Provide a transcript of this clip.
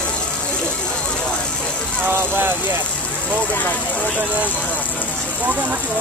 Oh, well, yeah. Morgan, mate. Morgan. Morgan.